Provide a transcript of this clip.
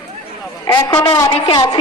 এখনো অনেকে আছে।